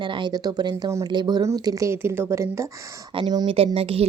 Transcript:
आहे. तर तोपर्यंत मग म्हटले भरून होतील, ते येतील तोपर्यंत आणि मग मी त्यांना घेईल.